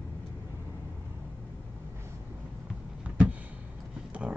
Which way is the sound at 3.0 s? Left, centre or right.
Centre.